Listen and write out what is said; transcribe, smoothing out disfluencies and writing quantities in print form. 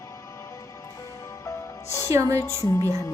시험을 준비하며.